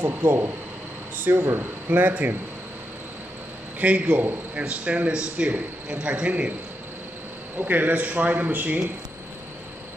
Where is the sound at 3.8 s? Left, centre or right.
Right.